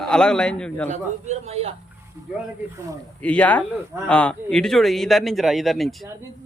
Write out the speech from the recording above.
అలాగ లైన్ చూపించాలి. ఇయ్యా, ఇటు చూడు, ఈ దారి నుంచి రా, ఈ దారి నుంచి.